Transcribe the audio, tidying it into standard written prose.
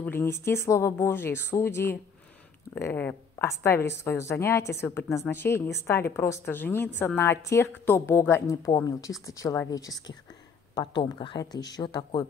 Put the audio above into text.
Были нести Слово Божье, судьи, оставили свое занятие, свое предназначение и стали просто жениться на тех, кто Бога не помнил, чисто человеческих потомках. Это еще такой.